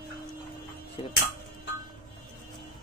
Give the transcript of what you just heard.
Sip.